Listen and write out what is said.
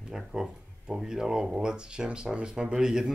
Jako povídalo o lecčems, ale my jsme byli.